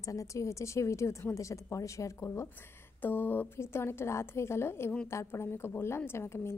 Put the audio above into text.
নাচানাচি হয়েছে, সেই ভিডিও তোমাদের সাথে পরে শেয়ার করব। তো ফিরতে অনেকটা রাত হয়ে গেল এবং তারপর আমি ওকে বললাম যে আমাকে।